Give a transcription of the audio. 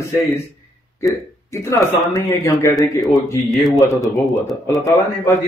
Says कि इतना आसान नहीं है कि हम कहते हैं कि ओ जी, ये हुआ था तो वो हुआ था। अल्लाह ताला ने बस।